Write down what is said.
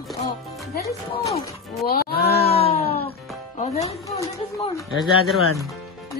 Oh, there is more. Wow. Oh, there is more, there is more. There's the other one.